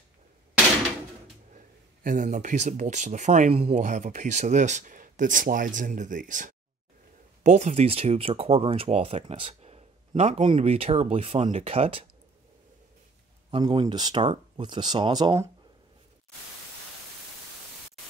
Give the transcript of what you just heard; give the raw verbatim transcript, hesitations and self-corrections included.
And then the piece that bolts to the frame will have a piece of this that slides into these. Both of these tubes are quarter inch wall thickness. Not going to be terribly fun to cut. I'm going to start with the Sawzall.